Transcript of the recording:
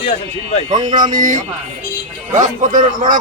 সংগ্রামী রাজপথের লড়াকু।